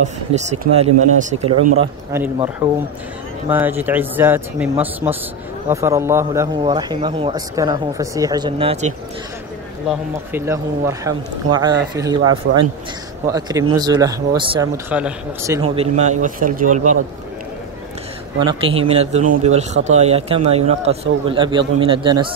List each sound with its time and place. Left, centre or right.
0.0 s speech: right
1.6 s a man's voice: right
2.1 s speech: centre
9.8 s speech: centre
12.2 s a man's voice: right
13.3 s speech: centre
14.9 s speech: centre; by 16.9 s right
18.4 s speech: centre